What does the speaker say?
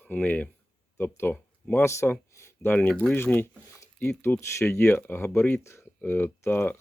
В неї. Тобто маса, дальній, ближній. І тут ще є габарит та.